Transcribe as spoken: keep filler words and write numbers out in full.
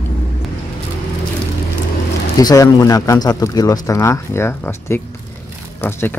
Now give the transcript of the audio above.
Jadi saya menggunakan satu kilo setengah ya plastik plastik.